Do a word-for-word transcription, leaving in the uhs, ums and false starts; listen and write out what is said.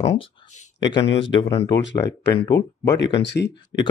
You can use different tools like pen tool, but you can see you